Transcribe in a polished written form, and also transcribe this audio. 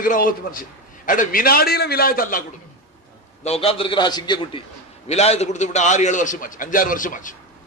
இருக்கிற ஒவ்வொரு மனுஷன் அட வினாடியில விலாயத்தை அல்லாஹ் கொடுக்கும். இந்த உட்கார்ந்து இருக்கிற சிங்கக்குட்டி விலாயத்தை கொடுத்து விட்டு 6-7 வருஷம் ஆச்சு, 5-6 வருஷம் ஆச்சு.